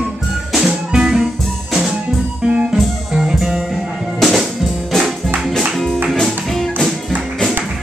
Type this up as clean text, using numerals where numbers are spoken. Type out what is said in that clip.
(no speech)